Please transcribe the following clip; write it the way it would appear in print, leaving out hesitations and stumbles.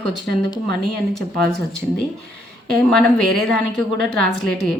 వచ్చినందుకు మనీ అని చెప్పాల్సి వచ్చింది. మనం వేరే దానికి కూడా ట్రాన్స్లేట్.